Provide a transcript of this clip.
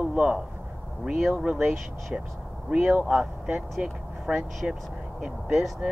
Love, real relationships, real authentic friendships in business.